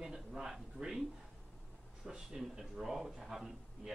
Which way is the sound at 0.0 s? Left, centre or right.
Centre.